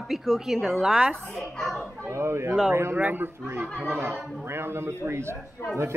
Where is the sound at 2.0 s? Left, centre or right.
Right.